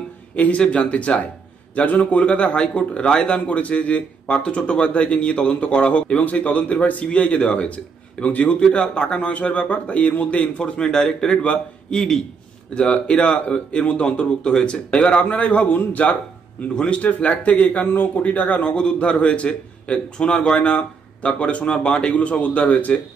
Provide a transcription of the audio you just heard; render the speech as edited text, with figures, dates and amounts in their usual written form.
এই হিসেব জানতে চায়, যার জন্য কলকাতা হাইকোর্ট রায় দান করেছে যে পার্থ চট্টোপাধ্যায়কে নিয়ে তদন্ত করা হোক এবং সেই তদন্তের ভার সিবিআইকে দেওয়া হয়েছে। এবং যেহেতু এটা টাকা নয়ছয়ের ব্যাপার, তাই এর মধ্যে এনফোর্সমেন্ট ডাইরেক্টরেট বা ইডি এরা এর মধ্যে অন্তর্ভুক্ত হয়েছে। এবার আপনারাই ভাবুন, যার ঘনিষ্ঠের ফ্ল্যাট থেকে 51 কোটি টাকা নগদ উদ্ধার হয়েছে, সোনার গয়না, তারপরে সোনার বাঁট, এগুলো সব উদ্ধার হয়েছে।